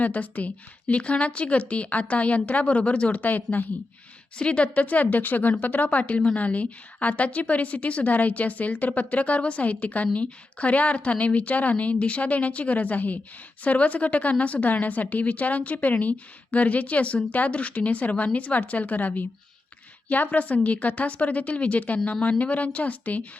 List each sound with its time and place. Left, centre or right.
0.0 s speech: left
4.4 s a woman's voice: left